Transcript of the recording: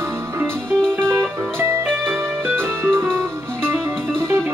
(no speech)